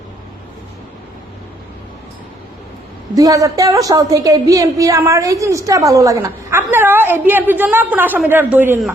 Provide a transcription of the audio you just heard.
2013 সাল থেকে বিএনপি আমার এই জিনিসটা ভালো লাগে না। আপনারাও এই বিএনপির জন্য কোন আসামিরা ধরেন না।